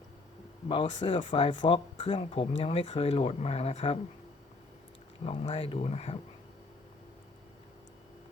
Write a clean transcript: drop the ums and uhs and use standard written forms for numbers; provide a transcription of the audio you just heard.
เบราว์เซอร์ Firefox เครื่องผมยังไม่เคยโหลดมานะครับ ลองไล่ดูนะครับ